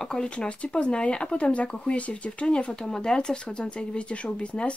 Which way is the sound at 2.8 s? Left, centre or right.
Centre.